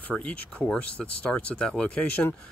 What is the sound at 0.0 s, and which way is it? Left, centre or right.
Speech, centre.